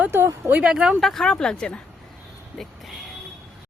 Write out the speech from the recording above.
তো ওই ব্যাকগ্রাউন্ডটা খারাপ লাগছে না দেখতে।